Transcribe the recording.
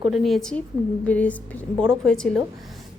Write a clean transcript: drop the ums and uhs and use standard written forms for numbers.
করে নিয়েছি, বরফ হয়েছিল।